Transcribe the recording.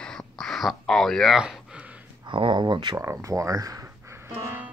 Oh, yeah? I'm gonna try to play.